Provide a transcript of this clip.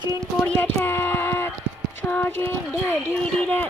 In for the attack! Charging,